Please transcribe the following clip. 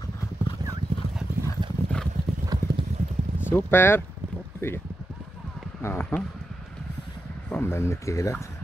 Szuper! Hopp, figyelj. Aha. Van bennük élet.